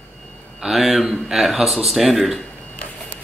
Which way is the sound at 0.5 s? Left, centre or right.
Centre.